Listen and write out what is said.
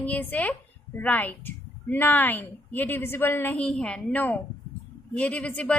इसे राइट। 9 ये डिविजिबल नहीं है, नो। ये डिविजिबल।